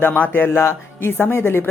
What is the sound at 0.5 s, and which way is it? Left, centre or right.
Speech, left.